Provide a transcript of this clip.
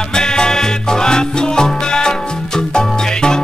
Dame tu azúcar, que yo.